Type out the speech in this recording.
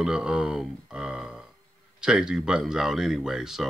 Gonna change these buttons out anyway, so.